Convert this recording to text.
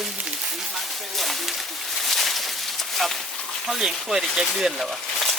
ครับ เฮาเลี้ยงควายได้จักเดือนแล้ววะ